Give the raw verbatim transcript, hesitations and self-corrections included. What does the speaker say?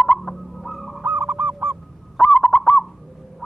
(no speech)